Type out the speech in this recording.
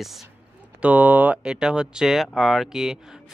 তো এটা হচ্ছে আর কি।